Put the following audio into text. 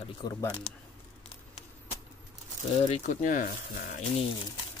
Dikurban. Berikutnya, nah ini.